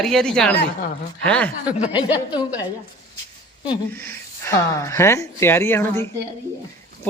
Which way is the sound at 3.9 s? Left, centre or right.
Centre.